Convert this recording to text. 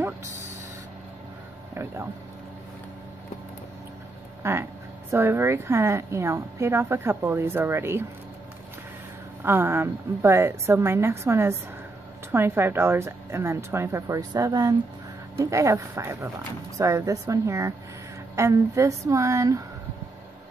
There we go. Alright, so I've already kind of, you know, paid off a couple of these already. But so my next one is $25 and then $25.47. I think I have 5 of them. So I have this one here and this one.